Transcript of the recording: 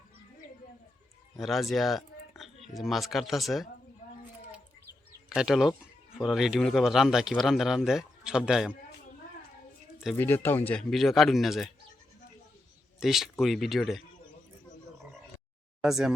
রাজিয়া এই যে মাছ কাটতাছে, কাইটা লোক পরে রেডি মনে করবা রান্দা কিবা রান্ধে রান্ধে সব দেয়। তো ভিডিও তাও যে ভিডিও কাটুন না যে, তো স্টার্ট করি ভিডিওটা। রাজিয়া।